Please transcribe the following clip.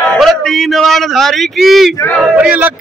बोले तीन वाणधारी की। और ये।